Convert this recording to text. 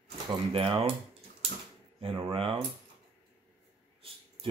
Come down and around.